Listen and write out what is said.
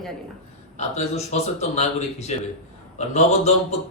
জানি না। আপনার একজন সচেতন নাগরিক হিসেবে বা নবদম্পতি।